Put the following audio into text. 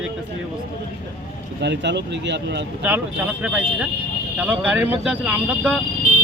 দেখতেছি এই অবস্থা। গাড়ি চালক নাকি আপনারা? চালকরে পাইছি না, চালক গাড়ির মধ্যে আসলে আমরা তো।